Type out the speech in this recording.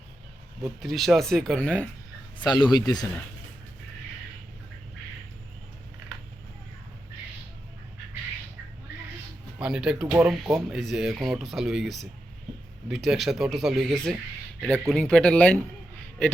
32-এ আছে, এই কারণে চালু হইতেছে না। পানিটা একটু গরম কম। এই যে এখন অটো চালু হয়ে গেছে, দুইটা একসাথে অটো চালু হয়ে গেছে। এটা কুলিং প্যাডের লাইন।